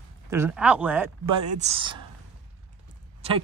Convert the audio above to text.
There's an outlet, but it's